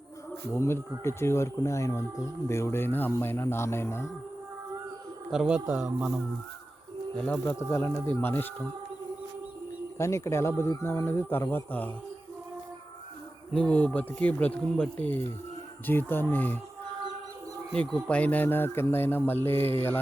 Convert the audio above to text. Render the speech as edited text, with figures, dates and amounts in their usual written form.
భూమి మీద పుట్టించే వరకునే ఆయన వంతు, దేవుడైనా అమ్మైనా నాన్నైనా. తర్వాత మనం ఎలా బ్రతకాలనేది మన ఇష్టం. కానీ ఇక్కడ ఎలా బతుకుతున్నాం అనేది తర్వాత నువ్వు బతికి బ్రతుకుని బట్టి జీవితాన్ని నీకు పైన కింద అయినా మళ్ళీ ఎలా.